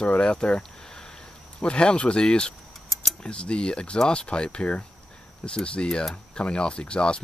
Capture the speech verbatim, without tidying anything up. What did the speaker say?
Throw it out there. What happens with these is the exhaust pipe here. This is the uh, coming off the exhaust.